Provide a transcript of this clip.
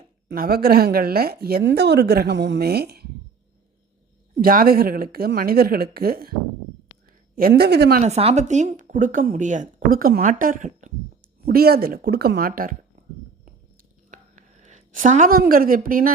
நவகிரகங்களில் எந்த ஒரு கிரகமுமே ஜாதகர்களுக்கு, மனிதர்களுக்கு எந்த விதமான சாபத்தையும் கொடுக்க முடியாது, கொடுக்க மாட்டார்கள். முடியாதில்லை, கொடுக்க மாட்டார்கள். சாபங்கிறது எப்படின்னா,